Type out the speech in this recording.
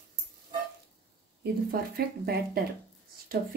ಇದು perfect batter stuffing.